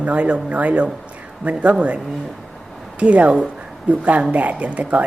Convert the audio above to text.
น้อยลงน้อยลง มันก็เหมือน ที่เราอยู่กลางแดดอย่างแต่ก่อน